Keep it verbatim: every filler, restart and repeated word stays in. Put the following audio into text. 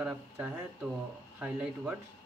अगर आप चाहें तो हाईलाइट वर्ड्स।